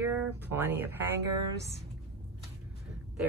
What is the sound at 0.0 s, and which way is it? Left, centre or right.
Speech, centre.